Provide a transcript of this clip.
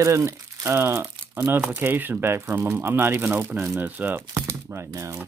Get a notification back from them. I'm not even opening this up right now.